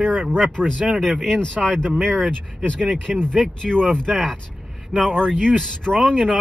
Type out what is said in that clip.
Representative inside the marriage is going to convict you of that. Now, are you strong enough?